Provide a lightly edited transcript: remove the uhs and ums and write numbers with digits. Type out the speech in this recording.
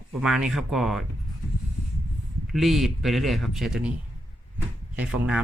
ประมาณนี้ครับก็ รีดไปเรื่อยๆครับ ใช้ตัวนี้ ใช้ฟองน้ำ